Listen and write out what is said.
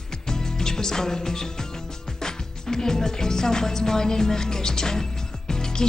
Ինչպես կարելի էր։ Ընկեր Պետրոսյան, բայց Մարինեն մեղք էր, չէ՞։ Տիկին։